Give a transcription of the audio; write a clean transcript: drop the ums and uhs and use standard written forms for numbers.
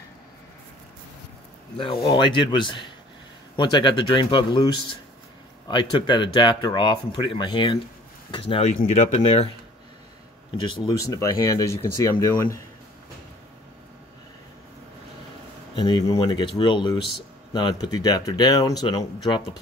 Now all I did was, once I got the drain plug loose, I took that adapter off and put it in my hand, because now you can get up in there and just loosen it by hand, as you can see I'm doing. And even when it gets real loose, now I put the adapter down so I don't drop the